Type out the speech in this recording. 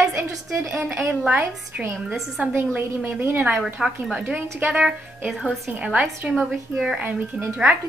Guys interested in a live stream? This is something Lady Mayleen and I were talking about doing together, is hosting a live stream over here, and we can interact with